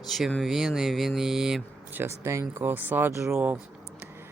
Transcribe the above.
Чим він, і він її частенько осаджував.